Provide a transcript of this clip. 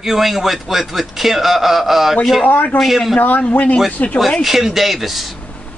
Arguing with Kim. Well, you're arguing a non-winning situation. With Kim Davis.